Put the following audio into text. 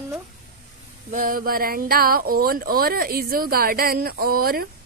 Veranda or is garden or.